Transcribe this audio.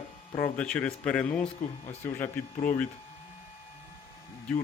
Правда, через переноску, ось вже під провід.